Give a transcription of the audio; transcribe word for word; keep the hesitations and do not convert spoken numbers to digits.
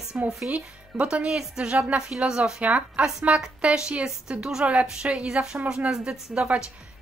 Smoothie, bo to nie jest żadna filozofia, a smak też jest dużo lepszy i zawsze można zdecydować,